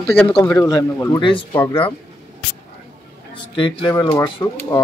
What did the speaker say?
আপনি যেমন কমফোর্টেবল হয় আপনি বলুন। Today's program, state level workshop.